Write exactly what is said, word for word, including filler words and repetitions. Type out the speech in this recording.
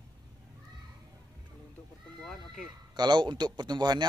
Kalau untuk pertumbuhan oke. Kalau untuk pertumbuhannya.